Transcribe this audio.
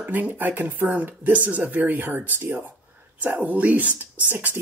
I confirmed this is a very hard steel. It's at least 60